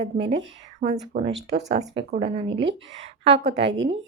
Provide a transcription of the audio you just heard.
ಆದಮೇಲೆ ಒಂದು ಸ್ಪೂನಷ್ಟು ಸಾಸಿವೆ ಕೂಡ ನಾನಿಲ್ಲಿ ಹಾಕೋತಾ ಇದ್ದೀನಿ.